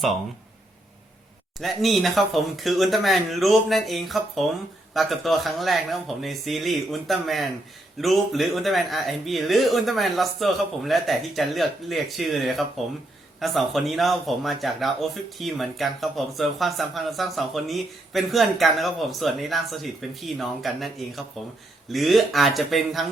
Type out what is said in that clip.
สอง และนี่นะครับผมคืออุลตร้าแมนรูปนั่นเองครับผมปรากฏตัวครั้งแรกนะครับผมในซีรีส์อุลตร้าแมนรูปหรืออุลตร้าแมน R&B หรืออุลตร้าแมนลอสโซครับผมแล้วแต่ที่จะเลือกเรียกชื่อเลยครับผมทั้งสองคนนี้นะครับผมมาจากดาวโอ15เหมือนกันครับผมส่วนความสัมพันธ์ของทั้งสองคนนี้เป็นเพื่อนกันนะครับผมส่วนในร่างสถิตเป็นพี่น้องกันนั่นเองครับผม หรืออาจจะเป็นทั้ง